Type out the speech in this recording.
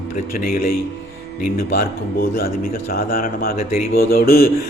பிரச்சனைகளை நின்று பார்க்கும்போது அது மிக சாதாரணமாக தெரிவதோடு.